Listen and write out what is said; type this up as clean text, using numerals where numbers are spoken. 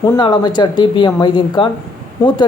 முன்னாள் அமைச்சர் TPM Mydeenkhan, மூத்த